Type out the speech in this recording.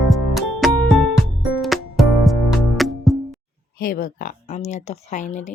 हे बघा, आम्ही आता फायनली.